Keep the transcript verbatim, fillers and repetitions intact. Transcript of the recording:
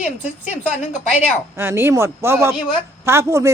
มซิมซ้อนหนึงก็ไปแล้ว อ่าหนีหมดเพราะว่า เออนี่เบิด พระพูดไม่